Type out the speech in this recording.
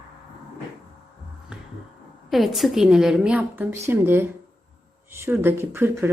Evet, sık iğnelerimi yaptım. Şimdi şuradaki pırpırı